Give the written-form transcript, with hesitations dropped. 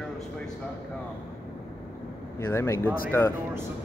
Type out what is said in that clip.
Aerospace.com. Yeah, they make good stuff.